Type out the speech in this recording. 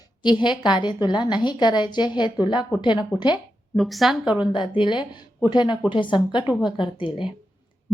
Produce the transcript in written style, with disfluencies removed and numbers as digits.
की हे कार्य तुला नाही करायचे, हे तुला कुठे ना कुठे नुकसान करून जातील, कुठे ना कुठे संकट उभं करतील.